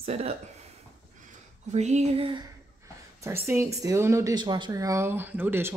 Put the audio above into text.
Set up over here. It's our sink, still no dishwasher, y'all. No dishwasher.